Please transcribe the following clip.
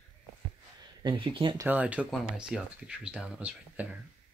And if you can't tell, I took one of my Seahawks pictures down that was right there.